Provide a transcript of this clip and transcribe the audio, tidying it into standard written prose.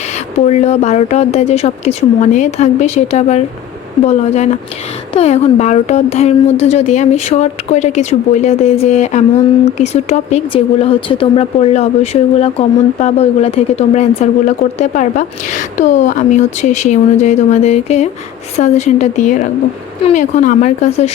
পড়লেও 12টা অধ্যায় যে সব কিছু মনে থাকবে সেটা আবার বলা যায় না। তো এখন 12টা অধ্যায়ের মধ্যে যদি আমি শর্ট করে কিছু বলে দিই যে এমন কিছু টপিক যেগুলো হচ্ছে তোমরা পড়লে অবশ্যই ওইগুলো কমন পাবা, ওইগুলো থেকে তোমরা অ্যান্সারগুলো করতে পারবা, তো আমি হচ্ছে সেই অনুযায়ী তোমাদেরকে সাজেশনটা দিয়ে রাখবো। আমি এখন আমার কাছে।